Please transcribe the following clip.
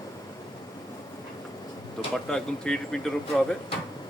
দোপাট্টা একদম 3D প্রিন্টের উপরে হবে।